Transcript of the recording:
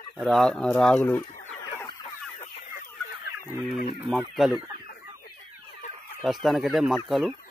రాగులు, మక్కలు. ప్రస్తుతానికైతే మక్కలు.